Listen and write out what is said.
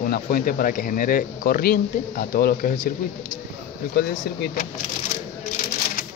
Una fuente para que genere corriente a todo lo que es el circuito, el cual el circuito.